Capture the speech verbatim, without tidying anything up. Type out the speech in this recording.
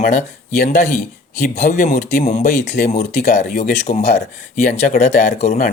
यंदाही ही भव्य मूर्ती मुंबई इथले मूर्तिकार योगेश कुंभार यांच्याकडे तयार करून.